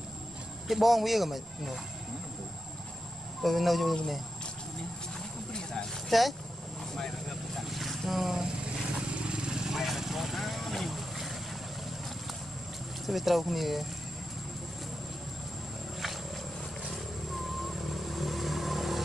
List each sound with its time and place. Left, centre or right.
0.7 s speech: centre
3.4 s speech: centre
5.5 s a sound: centre
6.0 s speech: centre
7.5 s vehicle: centre
9.0 s vehicle: right; by 11.3 s centre
13.0 s speech: centre
17.5 s vehicle: centre